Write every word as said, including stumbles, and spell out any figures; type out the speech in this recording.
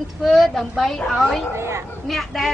ធ្វើដើម្បីឲ្យអ្នកដែល។